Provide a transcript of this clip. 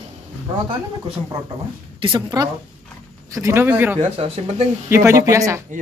Perawatannya mek semprot tok, Mas. Disemprot sedina ping piro? Biasa, sing penting Ya banyu biasa.